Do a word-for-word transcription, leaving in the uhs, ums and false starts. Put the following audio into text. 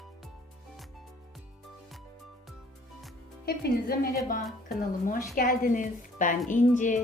Hepinize merhaba, kanalıma hoş geldiniz. Ben İnci.